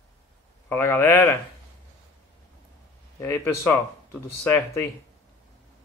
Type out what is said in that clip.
Fala galera! E aí pessoal, tudo certo aí?